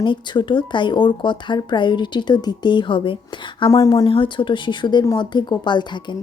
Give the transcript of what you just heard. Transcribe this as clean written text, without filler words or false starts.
অনেক ছোট, তাই ওর কথার প্রায়োরিটি তো দিতেই হবে। আমার মনে হয় ছোট শিশুদের মধ্যে গোপাল থাকেন।